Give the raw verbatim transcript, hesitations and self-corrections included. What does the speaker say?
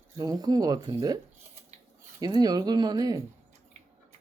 너무 큰 거 같은데? 이든이 얼굴만 해.